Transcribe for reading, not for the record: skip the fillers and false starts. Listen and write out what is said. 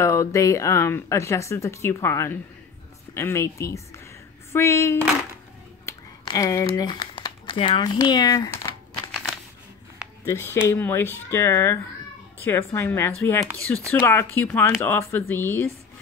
So they adjusted the coupon and made these free. And down here, the SheaMoisture Purifying Mask. We had $2 coupons off of these.